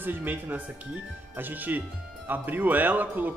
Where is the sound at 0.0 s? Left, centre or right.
Right.